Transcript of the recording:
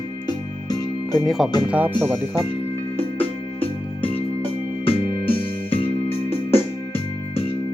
คลิปนี้ขอบคุณครับ สวัสดีครับ